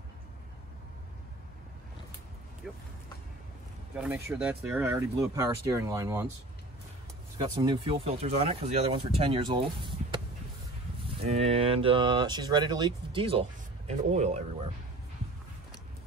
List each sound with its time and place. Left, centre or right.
2.6 s speech: centre
3.9 s speech: centre
7.3 s speech: centre
11.2 s speech: centre